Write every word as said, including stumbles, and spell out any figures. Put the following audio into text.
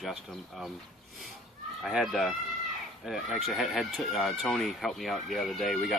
Adjust them. Um, I had uh, I actually had, had t uh, Tony help me out the other day. We got